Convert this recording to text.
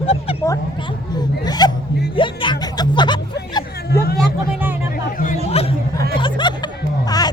หมดกัน ยึกยัก ยึกยักก็ไม่ได้นะปรับทีละ20 บาท